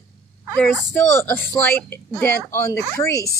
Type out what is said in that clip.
There's still a slight dent on the crease.